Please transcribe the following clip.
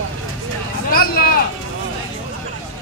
عبد الله.